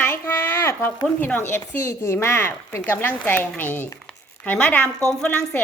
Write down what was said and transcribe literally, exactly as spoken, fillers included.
ายค่ะ ขอบคุณพี่น้อง FC ที่มาเป็นกำลังใจให้ ให้มาดามกรมฝรั่งเศส.